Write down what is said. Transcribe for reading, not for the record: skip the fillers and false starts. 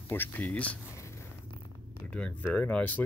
Bush peas. They're doing very nicely.